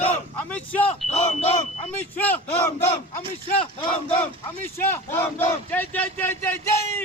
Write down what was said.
Amit Shah, Amit Shah, Amit Shah, Amit Shah. Jai, jai, jai, jai, jai.